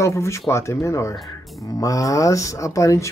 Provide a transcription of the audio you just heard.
Por 24, é menor. Mas aparentemente.